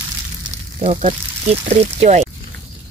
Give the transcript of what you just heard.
ดอกกระจิตริบจ่อย